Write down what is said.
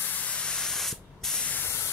(no speech)